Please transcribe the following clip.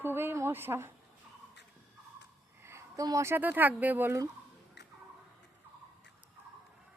খুবই মশা, তো মশা তো থাকবে বলুন।